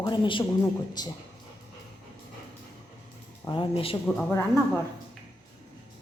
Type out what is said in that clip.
ঘরে মেশো ঘুনু করছে, আবার মেশো আবার রান্নাঘর।